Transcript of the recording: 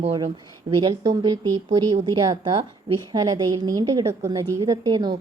വിരൽത്തുമ്പിൽ തീപ്പൊരി ഉതിരാത്ത വിഹ്വലതയിൽ നീണ്ടുകിടക്കുന്ന ജീവിതത്തെ.